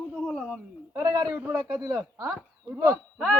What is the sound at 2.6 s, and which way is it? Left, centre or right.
Speech, right.